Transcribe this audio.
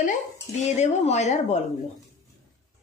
দিয়ে দেব ময়দার বলগুলো।